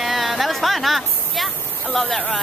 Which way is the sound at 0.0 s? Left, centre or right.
Centre.